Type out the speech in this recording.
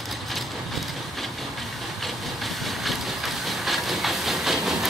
(no speech)